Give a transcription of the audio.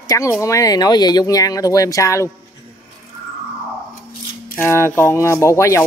Chắn luôn cái máy này, nói về dung nhan nó thua em xa luôn. Còn bộ khóa dầu.